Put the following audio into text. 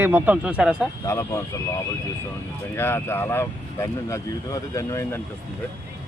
మొత్తం చూసారా సార్? చాలా బాగుంది సార్. లోపల చూసాం, నిజంగా చాలా ధన్యం, నా జీవితం అయితే ధన్యమైంది అనిపిస్తుంది.